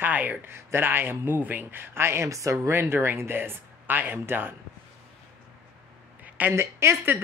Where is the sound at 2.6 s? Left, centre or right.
Right.